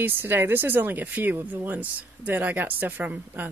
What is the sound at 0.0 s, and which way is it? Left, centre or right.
Speech, right.